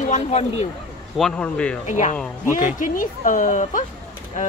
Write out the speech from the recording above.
One hornbill. One hornbill. Ya. Dia Oh, okay. jenis apa?